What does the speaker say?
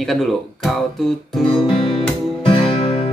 Nyanyikan dulu. Kau tutup.